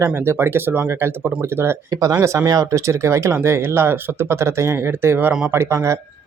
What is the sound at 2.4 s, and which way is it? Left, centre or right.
Speech, right.